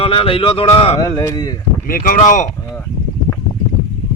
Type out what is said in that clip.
લે, લઈ લો થોડા. હવે લઈ લઈએ. મેકવરાવો. હા.